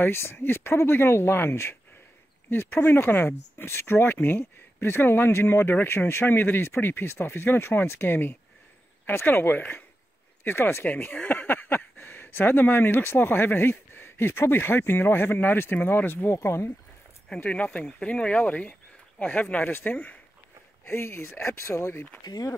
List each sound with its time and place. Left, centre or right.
0.0 s speech: left
10.9 s speech: left
17.4 s speech: left
20.8 s speech: left